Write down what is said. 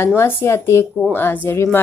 A nuasiate kunga Jeremiah.